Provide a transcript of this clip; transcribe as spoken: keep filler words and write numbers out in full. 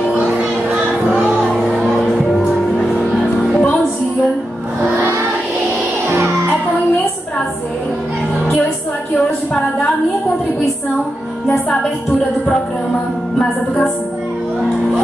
Bom dia. É com imenso prazer que eu estou aqui hoje para dar a minha contribuição nesta abertura do programa Mais Educação.